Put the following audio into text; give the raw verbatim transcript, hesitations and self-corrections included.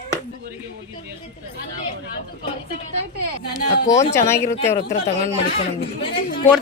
ಆ ಕೋನ್ ಚೆನ್ನಾಗಿರುತ್ತೆ, ಅವ್ರ ಹತ್ರ ತಗೊಂಡು ಮಡಿಕೊಂಡಂಗೆ.